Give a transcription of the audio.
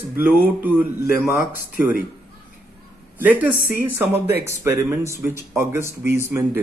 Blow to Lamarck's theory. Let us see some of the experiments which August Weismann did.